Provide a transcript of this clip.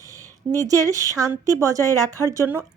নিজের শান্তি বজায় রাখার জন্য।